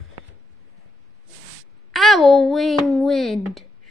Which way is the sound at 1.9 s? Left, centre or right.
Centre.